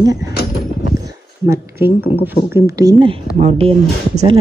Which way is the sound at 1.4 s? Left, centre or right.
Centre.